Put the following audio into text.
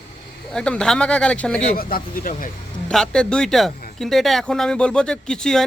একদম ধামাকা কালেকশন নাকি? দাঁতে দুটা ভাই। দাঁতে দুইটা, কিন্তু এটা এখন আমি বলবো যে কিছুই হয়।